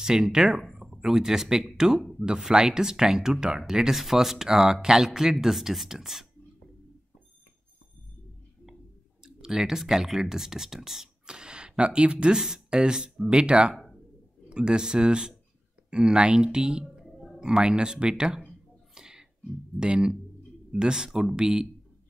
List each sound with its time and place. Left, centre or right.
0.0 s speech: centre
2.1 s speech: centre
9.2 s speech: centre
12.4 s speech: centre
18.9 s a sound: centre
19.8 s speech: centre